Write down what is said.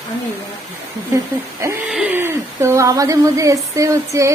তো আমাদের মধ্যে এসছে হচ্ছে।